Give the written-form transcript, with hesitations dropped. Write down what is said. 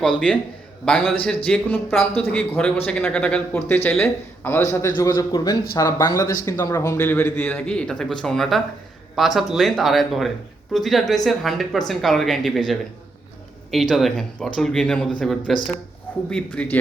Call দিয়ে বাংলাদেশের যে কোনো প্রান্ত থেকে ঘরে বসে কেনাকাটা করতে চাইলে আমাদের সাথে যোগাযোগ করবেন। সারা বাংলাদেশ কিন্তু আমরা হোম ডেলিভারি দিয়ে থাকি। এটা থাকবে হচ্ছে ওড়নাটা, 5 হাত লেন্থ, 2.5 হাত বহরের। প্রতিটা ড্রেসের 100% কালার গ্যারান্টি পেয়ে যাবেন। এইটা দেখেন, বটল গ্রিনের মধ্যে থাকবে ড্রেসটা, খুবই প্রিটি।